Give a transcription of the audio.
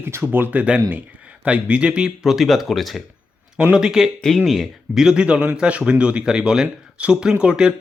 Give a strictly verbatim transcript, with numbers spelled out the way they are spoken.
কিছু বলতে দেননি, তাই বিজেপি প্রতিবাদ করেছে। অন্যদিকে এই নিয়ে বিরোধী দলনেতা শুভেন্দু অধিকারী বলেন, সুপ্রিম কোর্টের।